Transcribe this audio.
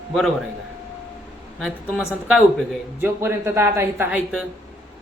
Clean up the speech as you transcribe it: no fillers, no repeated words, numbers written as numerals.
बरोबर आहे का? नाही तर तुम्हाला सांगतो काय उपयोग आहे, जोपर्यंत दादा इथं आहे तर.